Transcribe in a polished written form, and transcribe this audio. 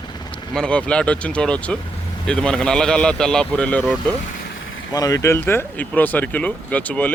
మనకు ఒక ఫ్లాట్ వచ్చింది చూడవచ్చు. ఇది మనకు నల్లగల్ల తెల్లాపూర్ వెళ్ళే రోడ్డు. మనం ఇటు వెళ్తే ఇప్రో సర్కిల్, గచ్చిబౌలి.